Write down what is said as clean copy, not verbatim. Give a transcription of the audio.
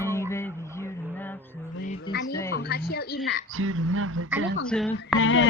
Baby, you don't have to leave อันนี้ของคาเคียวอินอ่ะ You don't have อันนี้ของ to.